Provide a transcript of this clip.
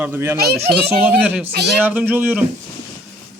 Bir yerlerde. Şurası olabilir. Size yardımcı oluyorum.